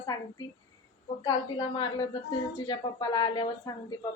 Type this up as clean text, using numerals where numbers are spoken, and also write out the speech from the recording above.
सांगती. मग काल तिला मारलं तर तिच्या पप्पाला आल्यावर सांगते. पप्पा.